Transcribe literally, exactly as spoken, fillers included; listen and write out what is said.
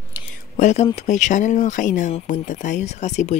Welcome to my channel, mga kainang. Punta tayo sa Kasibu.